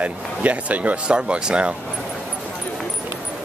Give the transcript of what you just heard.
Yes, I can go to Starbucks now.